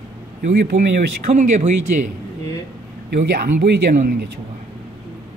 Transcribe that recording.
여기 보면 요 시커먼 게 보이지? 예. 여기 안 보이게 놓는 게 좋아.